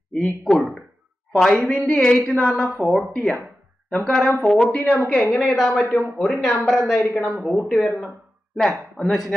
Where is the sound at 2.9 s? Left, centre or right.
Centre.